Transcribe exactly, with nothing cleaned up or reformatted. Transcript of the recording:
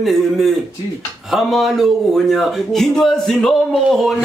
Amalokunya into ezinomona.